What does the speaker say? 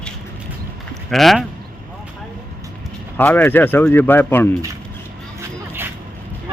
હે, આવે છે સવજીભાઈ પણ.